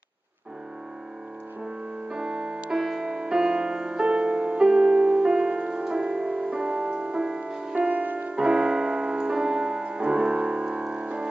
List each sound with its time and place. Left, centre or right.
2.0 s music: centre
7.7 s music: right
8.4 s music: centre